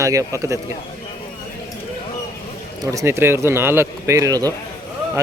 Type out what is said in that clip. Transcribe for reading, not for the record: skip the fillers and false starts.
ಹಾಗೆ ಪಕ್ಕದ ಎತ್ತಿಗೆ. ನೋಡಿ ಸ್ನೇಹಿತರೆ, ಇವ್ರದ್ದು ನಾಲ್ಕು ಪೇರ್ ಇರೋದು.